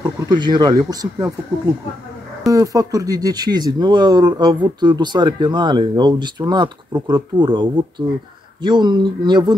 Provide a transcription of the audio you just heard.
Procuraturii Generale, eu pur și simplu mi-am făcut lucru. Factori de decizie, nu au avut dosare penale, au gestionat cu procuratură, au avut. Eu, neavând